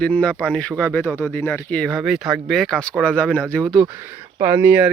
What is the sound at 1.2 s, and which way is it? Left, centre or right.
Speech, left.